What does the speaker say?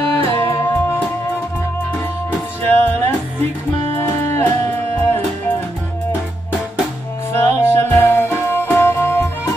אפשר להסיק מה כפר שלם.